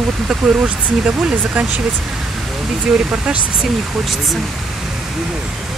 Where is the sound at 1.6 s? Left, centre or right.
Right.